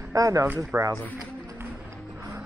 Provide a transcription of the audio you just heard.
I know, I'm just browsing.